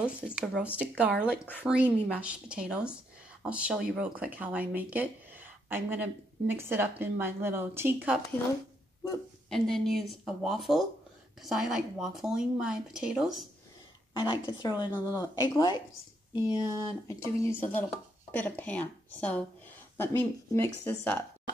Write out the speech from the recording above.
It's the roasted garlic creamy mashed potatoes. I'll show you real quick how I make it. I'm going to mix it up in my little teacup here, whoop, and then use a waffle because I like waffling my potatoes. I like to throw in a little egg whites, and I do use a little bit of Pam. So let me mix this up.